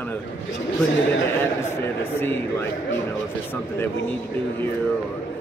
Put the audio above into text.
Of putting it in the atmosphere to see, like, you know, if it's something that we need to do here or.